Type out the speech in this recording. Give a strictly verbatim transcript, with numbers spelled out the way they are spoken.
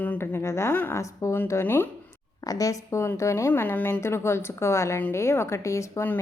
ఉంటుంది కదా, ఆ స్పూన్తోని అదే స్పూన్తోని మనం మెంతులు కొలుచుకోవాలండి. ఒక టీ స్పూన్.